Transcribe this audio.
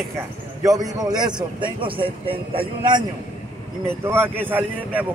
Yo vivo de eso, tengo 71 años y me toca que salirme a buscar.